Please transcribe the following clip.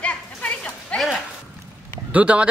ধুত আমাদের।